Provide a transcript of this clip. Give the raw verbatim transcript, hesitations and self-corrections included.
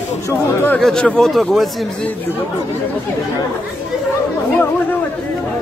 شوفوا كتشوفوا طوق وسيم زيد.